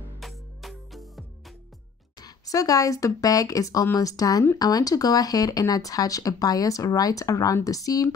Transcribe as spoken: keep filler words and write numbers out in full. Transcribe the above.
So guys, the bag is almost done. I want to go ahead and attach a bias right around the seam.